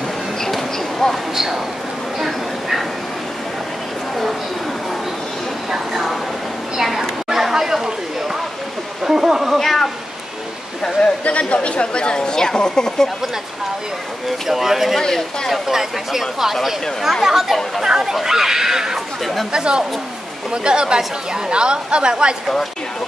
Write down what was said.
请紧握扶手，站稳踏。有进一步地铁小道，车辆。超越红线。这跟躲避球规则很像，脚不能超越，脚不能踩线跨线。那时候我们跟二班比啊，然后二班外场。